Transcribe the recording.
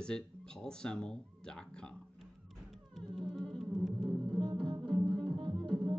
Visit paulsemmel.com.